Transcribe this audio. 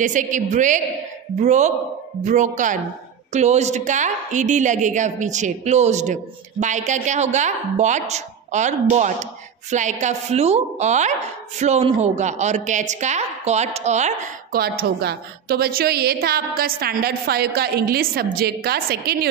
जैसे कि break, broke, broken. Closed का ईडी लगेगा पीछे, क्लोज्ड। बाय का क्या होगा? बॉट और बॉट। फ्लाई का फ्लू और फ्लोन होगा और कैच का कॉट और कॉट होगा। तो बच्चों, ये था आपका स्टैंडर्ड 5 का इंग्लिश सब्जेक्ट का सेकेंड।